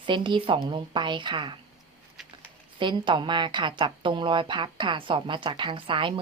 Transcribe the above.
เส้นที่2ลงไปค่ะ เส้นต่อมาค่ะจับตรงรอยพับค่ะสอดมาจากทางซ้ายมือ